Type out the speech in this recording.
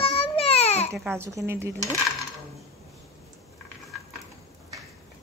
এতিয়া কাজুখিনি দি দিলোঁ।